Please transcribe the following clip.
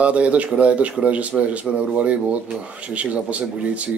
Tak je to škoda, že jsme neurvali bod v včerejším zápase Budějcích.